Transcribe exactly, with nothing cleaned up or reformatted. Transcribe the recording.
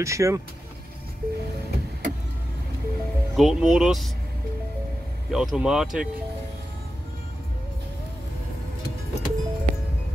Bildschirm. Goat-Modus, die Automatik.